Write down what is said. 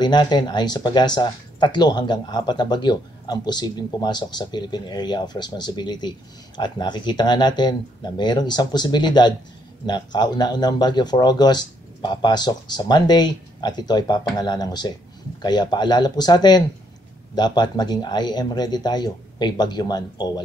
Natin, ayon sa PAGASA, 3 hanggang 4 na bagyo ang posibleng pumasok sa Philippine Area of Responsibility. At nakikita nga natin na mayroong isang posibilidad na kauna-unang bagyo for August papasok sa Monday at ito ay papangalan ng Jose. Kaya paalala po sa atin, dapat maging I am ready tayo, may bagyo man o wala.